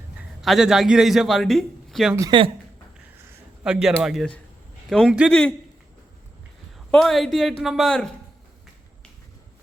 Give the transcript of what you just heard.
આજે જાગી રહી છે પાર્ટી, કેમ કે 11 વાગ્યા છે. કે ઊંઘતી હતી? ઓ 88 નંબર.